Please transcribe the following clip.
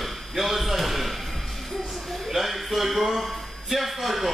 Делай сальто. Даник, стойку. Все в стойку.